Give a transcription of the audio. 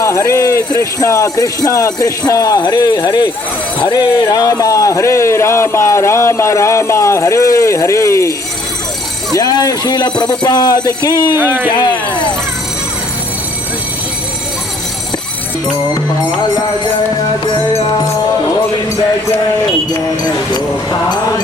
Hare Krishna Krishna Krishna Hare Hare, Hare Rama Hare Rama Rama Rama Hare Hare. Jai Srila Prabhupada ki Jai. Gopala Jaya Jaya Govinda Jaya Jaya Gopala.